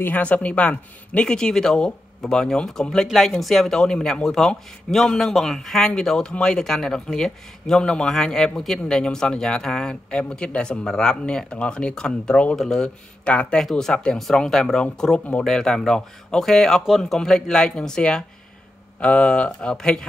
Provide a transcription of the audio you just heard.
C50 នេះបាន។នេះគឺជាវីដេអូរបស់ខ្ញុំកុំភ្លេច like និង share វីដេអូនេះម្នាក់មួយផងខ្ញុំនឹងបង្ហាញវីដេអូថ្មីទៅកាន់អ្នកទាំងគ្នាខ្ញុំនឹងបង្ហាញ app មួយទៀតដែលខ្ញុំសន្យាថា app មួយទៀតដែលសម្រាប់អ្នកទាំងអស់គ្នា control ទៅលើការតេស្តទូរស័ព្ទទាំងស្រុងតែម្ដងគ្រប់ model តែម្ដង។ OK អរគុណកុំភ្លេច like និង share page។